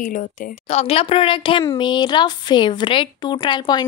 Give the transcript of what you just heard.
Feel होते हैं। तो अगला प्रोडक्ट है मेरा favourite 2 trial point.